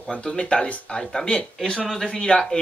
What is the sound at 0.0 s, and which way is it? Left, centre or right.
Speech, centre.